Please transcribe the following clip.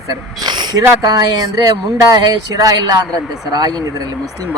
Sir. Sira ಕಾಯಿ ಅಂದ್ರೆ ಮುಂಡಾ ಹೇ ಶಿರಾ ಇಲ್ಲ ಅಂದ್ರಂತೆ ಸರ್ ಆಗಿನ ಇದರಲ್ಲಿ ಮುಸ್ಲಿಂ.